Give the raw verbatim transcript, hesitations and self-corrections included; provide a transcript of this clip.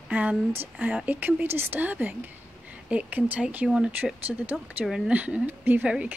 And uh, it can be disturbing. It can take you on a trip to the doctor and be very